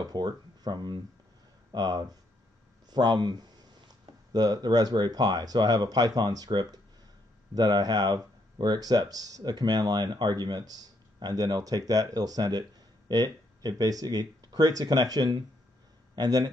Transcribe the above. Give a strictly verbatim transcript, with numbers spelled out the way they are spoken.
Port from uh, from the, the Raspberry Pi. So I have a Python script that I have where it accepts a command line arguments, and then it'll take that, it'll send it. It, it basically creates a connection, and then it